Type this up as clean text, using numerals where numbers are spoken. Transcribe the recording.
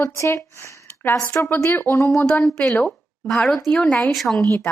হচ্ছে রাষ্ট্রপতির অনুমোদন পেল ভারতীয় ন্যায় সংহিতা।